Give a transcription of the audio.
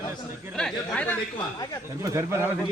సరిపోయి.